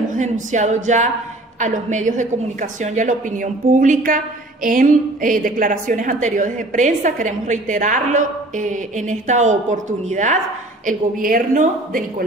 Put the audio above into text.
Hemos denunciado ya a los medios de comunicación y a la opinión pública en declaraciones anteriores de prensa. Queremos reiterarlo en esta oportunidad. El gobierno de Nicolás